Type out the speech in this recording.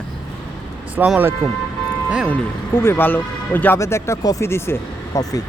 আসসালামু আলাইকুম। হ্যাঁ, উনি খুবই ভালো। ওই জাবেদ একটা কফি দিছে, কফি।